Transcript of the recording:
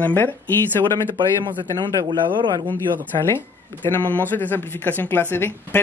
Pueden ver, y seguramente por ahí hemos de tener un regulador o algún diodo, ¿sale? Tenemos MOSFET de amplificación clase D.